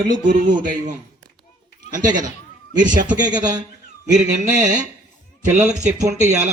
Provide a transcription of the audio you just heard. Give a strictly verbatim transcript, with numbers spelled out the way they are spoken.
గురువు దైవం అంతే కదా. మీరు చెప్పకే కదా, మీరు నిన్నే పిల్లలకి చెప్పుంటే ఇలా.